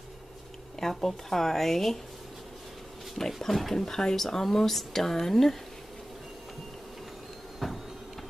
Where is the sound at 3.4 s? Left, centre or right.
Centre.